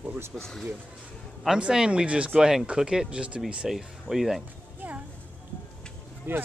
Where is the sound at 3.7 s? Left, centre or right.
Centre.